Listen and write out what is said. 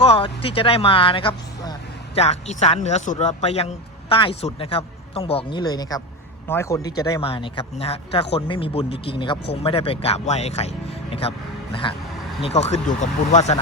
ก็ที่จะได้มานะครับ จากอีสานเหนือสุดไปยังใต้สุดนะครับ ต้องบอกงี้เลยนะครับ น้อยคนที่จะได้มานะครับนะฮะถ้าคนไม่มีบุญจริงๆนะครับ คงไม่ได้ไปกราบไหว้ไอ้ไข่นะครับนะฮะนี่ก็ขึ้นอยู่กับบุญวาสนา